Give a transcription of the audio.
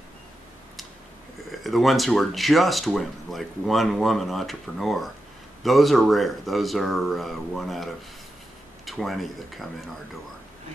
The ones who are just women, like one woman entrepreneur, those are rare. Those are 1 out of 20 that come in our door.